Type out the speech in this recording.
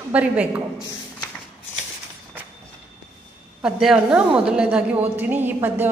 ಬರಿಬೇಕು. ಪದ್ಯವನ್ನು ಮೊದಲನೇದಾಗಿ ಓದ್ತೀನಿ. ಈ ಪದ್ಯ.